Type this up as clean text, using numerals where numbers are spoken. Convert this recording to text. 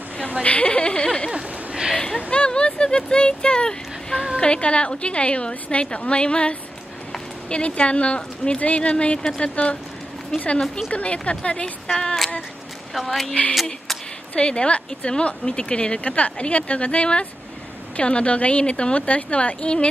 頑張りましょう。あ、もうすぐ着いちゃう。これからお着替えをしたいと思います。ゆりちゃんの水色の浴衣とミサのピンクの浴衣でした。かわいい。それでは、いつも見てくれる方ありがとうございます。今日の動画いいねと思った人はいいね。